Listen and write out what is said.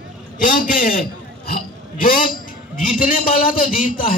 क्योंकि जो जीतने वाला तो जीतता है।